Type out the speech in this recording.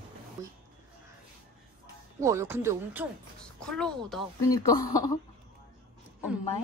우와, 야, 근데 엄청 컬러다. 그니까. 엄마의.